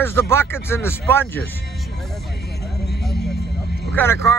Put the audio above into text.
There's the buckets and the sponges. What kind of car?